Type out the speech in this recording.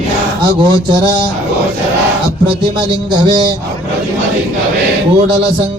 ಅಗೋಚರ ಅಪ್ರತಿಮಲಿಂಗವೇ ಕೂಡಲ.